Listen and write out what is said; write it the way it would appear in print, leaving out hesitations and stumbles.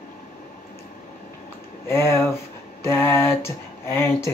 If that ain't